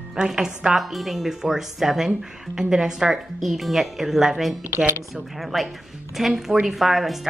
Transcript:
Like I stop eating before 7 and then I start eating at 11 again. So kind of like 10:45 I start.